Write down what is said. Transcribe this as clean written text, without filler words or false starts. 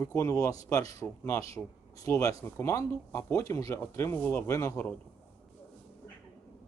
Виконувала спершу нашу словесну команду, а потім уже отримувала винагороду.